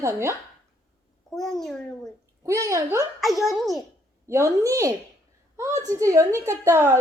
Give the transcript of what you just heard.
단우야? 고양이 얼굴. 고양이 얼굴? 아, 연잎. 연잎. 아, 진짜 연잎 같다.